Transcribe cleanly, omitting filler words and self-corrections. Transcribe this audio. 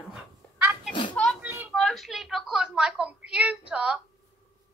And it's probably mostly because my computer.